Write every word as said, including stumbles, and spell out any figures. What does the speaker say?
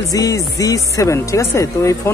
জি G seven, ঠিক আছে? তো এই ফোন।